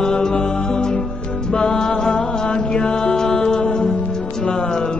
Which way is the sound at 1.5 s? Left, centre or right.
Centre.